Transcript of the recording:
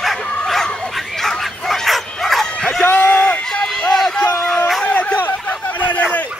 Allez, allez, allez.